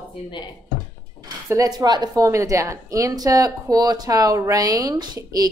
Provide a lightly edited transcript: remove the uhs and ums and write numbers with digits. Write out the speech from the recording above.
In there. So let's write the formula down. Interquartile range